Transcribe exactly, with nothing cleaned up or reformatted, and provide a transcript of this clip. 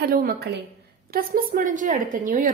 Hello மக்களே, Christmas முடிஞ்சு அடுத்த நியூ இயர்.